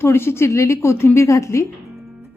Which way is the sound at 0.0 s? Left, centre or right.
Left.